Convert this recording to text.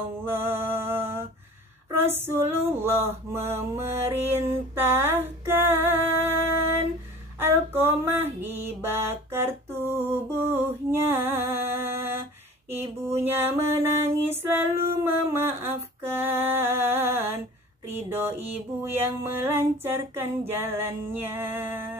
Rasulullah memerintahkan Alqamah dibakar tubuhnya. Ibunya menangis lalu memaafkan. Ridho ibu yang melancarkan jalannya.